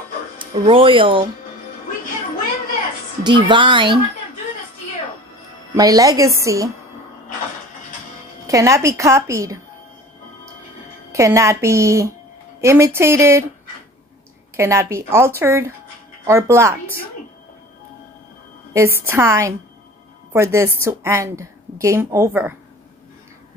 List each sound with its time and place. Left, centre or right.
0.4 s speech: centre
3.3 s a woman's voice: centre
5.8 s a woman's voice: centre
8.5 s a woman's voice: centre
11.1 s a woman's voice: centre
14.6 s a woman's voice: centre
18.7 s a woman's voice: centre